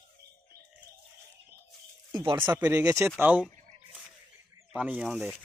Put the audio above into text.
বর্ষা পেরিয়ে গেছে, তাও পানি আমাদের।